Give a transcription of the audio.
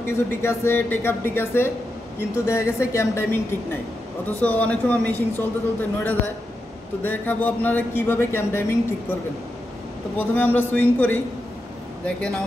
কিছু ঠিক আছে, টেক আপ ঠিক আছে, কিন্তু দেখা গেছে ক্যাম টাইমিং ঠিক নাই, অথচ অনেক সময় মেশিন চলতে চলতে নড়ে যায়। তো দেখাবো আপনারা কিভাবে ক্যাম টাইমিং ঠিক করবেন। তো প্রথমে আমরা সুইং করি। দেখেন।